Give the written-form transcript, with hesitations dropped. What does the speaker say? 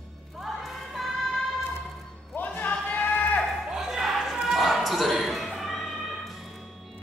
To the.